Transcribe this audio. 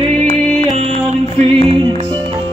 Out in Phoenix.